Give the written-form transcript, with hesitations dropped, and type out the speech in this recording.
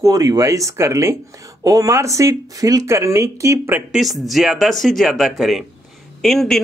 को रिवाइज कर लें। OMR sheet fill करने की प्रैक्टिस ज़्यादा से ज़्यादा करें। इन दिनों।